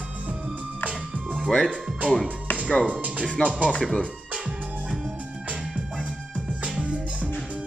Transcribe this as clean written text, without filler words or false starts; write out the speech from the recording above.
Wait und go. It's not possible.